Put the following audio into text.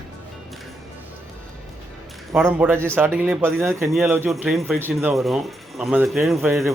படம் போட்டாச்சு. ஸ்டார்டிங்லேயே பார்த்தீங்கன்னா கென்யாவில் வச்சு ஒரு train fight scene தான் வரும். நம்ம அந்த ட்ரெயின் ஃபைட்.